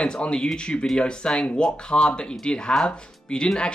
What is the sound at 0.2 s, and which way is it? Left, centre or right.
Speech, left.